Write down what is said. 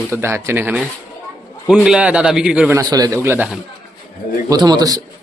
কবুতর দেখাচ্ছেন এখানে। কোনগুলা দাদা বিক্রি করবেন আসলে, ওগুলা দেখান প্রথমত।